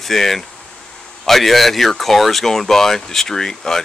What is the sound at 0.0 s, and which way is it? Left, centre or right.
Speech, centre.